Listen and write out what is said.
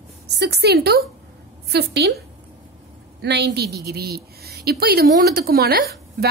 6 into 15 90 degree. இப்போ இது மூணுத்துக்குமான.